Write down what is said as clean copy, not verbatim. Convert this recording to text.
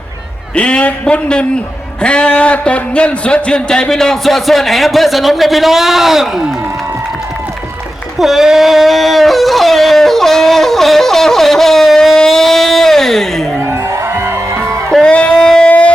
อีกบุญหนึ่งแห่ต้นเงินสดชื่นใจพี่น้องสวดส่วนแห่อำเภอสนมเลยพี่น้อง โอ้ ย โอ้